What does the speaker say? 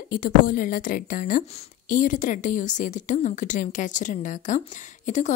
ഇതുപോലുള്ള ത്രെഡാണ്. ഈ ഒരു ത്രെഡ് യൂസ് ചെയ്തിട്ടും നമുക്ക് ഡ്രീം ക്യാച്ചർ ഉണ്ടാക്കാം. ഇത്.